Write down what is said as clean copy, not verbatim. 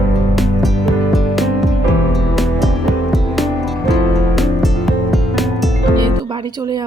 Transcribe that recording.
যেহেতু বাড়ি চলে।